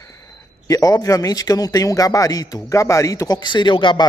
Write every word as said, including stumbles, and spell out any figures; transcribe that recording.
E obviamente que eu não tenho um gabarito. O gabarito, qual que seria o gabarito?